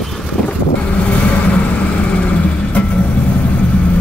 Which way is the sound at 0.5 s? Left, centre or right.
Left.